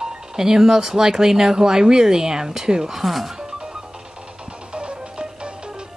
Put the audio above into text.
And you most likely know who I really am, too, huh?